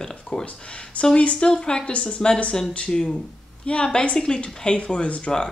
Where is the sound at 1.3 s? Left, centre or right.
Left.